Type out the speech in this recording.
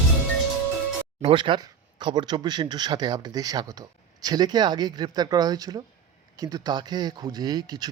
নমস্কার, খবর 24 ইন্টুর সাথে আপনাদের স্বাগত। ছেলেকে আগে গ্রেপ্তার করা হয়েছিল, কিন্তু তাকে খুঁজে কিছু।